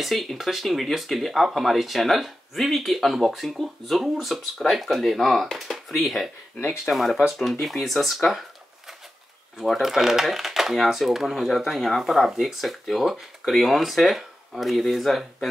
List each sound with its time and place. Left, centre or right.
0.0 s speech: centre
9.6 s speech: centre